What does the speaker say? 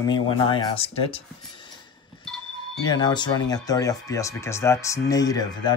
Me when I asked it. Yeah, now it's running at 30 FPS because that's native.